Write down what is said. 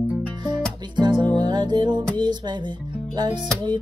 Because of what I did on beats, baby. Life sweet.